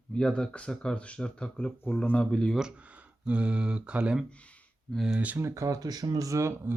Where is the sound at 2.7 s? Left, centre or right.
Right.